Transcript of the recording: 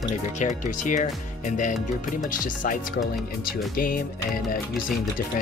One of your characters here, and then you're pretty much just side-scrolling into a game and using the different